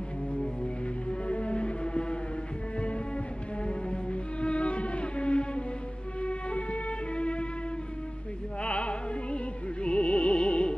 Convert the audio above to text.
Я люблю.